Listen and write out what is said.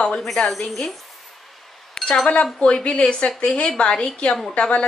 Bowl में डाल देंगे। चावल आप कोई भी ले सकते हैं, बारीक या मोटा वाला।